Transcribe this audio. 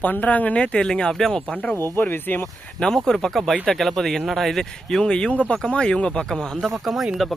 பண்ணுறாங்கன்னே தெரியலைங்க. அப்படியே அவங்க பண்ணுற ஒவ்வொரு விஷயமும் நமக்கு ஒரு பக்கம் பைத்தா கிளப்புது. என்னடா இது, இவங்க இவங்க பக்கமாக இவங்க பக்கமாக, அந்த பக்கமாக இந்த பக்கமா.